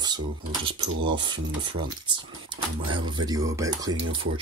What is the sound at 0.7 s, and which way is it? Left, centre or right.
Speech, centre.